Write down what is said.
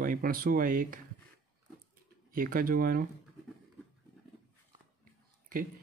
અહીં પણ શું હોય? એક, એક જ હોવાનું. ઓકે.